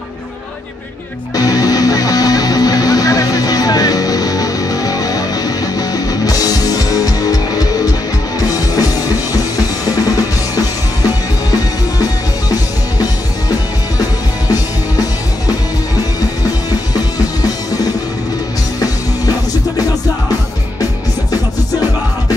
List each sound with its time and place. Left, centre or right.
1.3 s music: left
9.8 s drum kit: left
11.5 s music: left
14.5 s music: left
17.4 s music: left